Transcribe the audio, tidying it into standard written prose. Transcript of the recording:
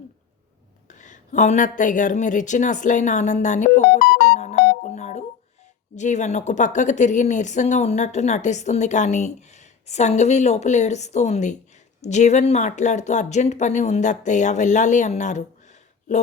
అవునత్తయ్య గారు, మీరు ఇచ్చిన అసలైన ఆనందాన్ని పోగొట్టుకున్నాను అనుకున్నాడు జీవన్. ఒక పక్కకు తిరిగి నీరసంగా ఉన్నట్టు నటిస్తుంది కానీ సంఘవి లోపల ఏడుస్తూ ఉంది. జీవన్ మాట్లాడుతూ అర్జెంట్ పని ఉంది అత్తయ్య, వెళ్ళాలి అన్నారు.